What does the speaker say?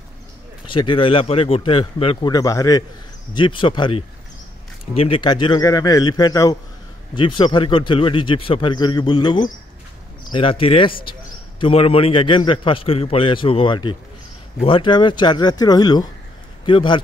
ସେଠି ରହିଲା ପରେ ଗୋଟେ ବେଳକୁ ଗୋଟେ ବାହାରେ ଜିପ୍ ସଫାରି, ଯେମିତି କାଜିରଙ୍ଗାରେ ଆମେ ଏଲିଫେଣ୍ଟ ଆଉ ଜିପ୍ ସଫାରି କରିଥିଲୁ, ଏଠି ଜିପ୍ ସଫାରି କରିକି ବୁଲିଦେବୁ। ରାତି rest, tomorrow morning again breakfast କରିକି ପଳେଇ ଆସିବୁ ଗୌହାଟୀ। ଗୌହାଟୀରେ ଆମେ 4 ରାତି ରହିଲୁ, କିନ୍ତୁ।